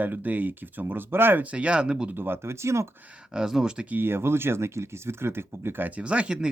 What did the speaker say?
Людей, які в цьому розбираються. Я не буду давати оцінок. Знову ж таки, є величезна кількість відкритих публікацій в західних.